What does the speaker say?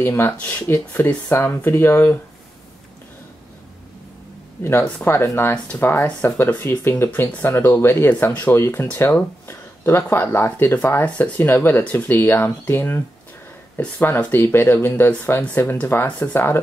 Pretty much it for this video. You know, it's quite a nice device. I've got a few fingerprints on it already, as I'm sure you can tell. Though I quite like the device. It's, you know, relatively thin. It's one of the better Windows Phone 7 devices out at